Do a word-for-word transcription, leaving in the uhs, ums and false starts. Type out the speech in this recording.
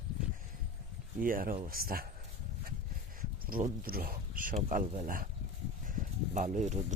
কি আর অবস্থা, রৌদ্র সকালবেলা ভালোই রৌদ্র।